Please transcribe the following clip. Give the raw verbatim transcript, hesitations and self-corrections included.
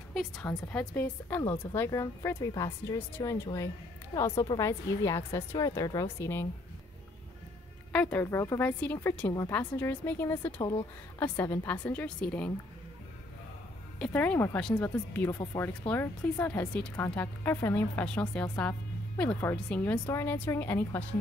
Leaves tons of headspace and loads of legroom for three passengers to enjoy. It also provides easy access to our third row seating. Our third row provides seating for two more passengers, making this a total of seven passenger seating. If there are any more questions about this beautiful Ford Explorer, please do not hesitate to contact our friendly and professional sales staff. We look forward to seeing you in store and answering any questions.